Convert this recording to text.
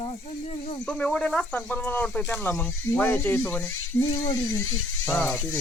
असं एकदम. तुम्ही वडील असताना पण मला वाटतंय त्यांना मग वयाच्या हिशोबाने. मी वडील होतो. हा.